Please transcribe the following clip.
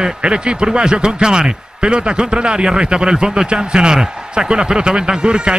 El equipo uruguayo con Cavani. Pelota contra el área, resta por el fondo Chancellor. Sacó la pelota Bentancur.